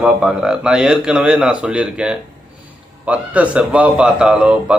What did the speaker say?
பார்க்குறாரு. நான் ஏற்கனவே சொல்லியிருக்கேன், 10 செவ்வாய் பார்த்தாலோ